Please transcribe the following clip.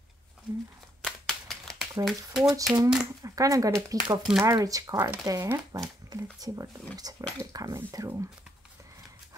Great fortune. I kind of got a peak of marriage card there, but let's see what is really coming through.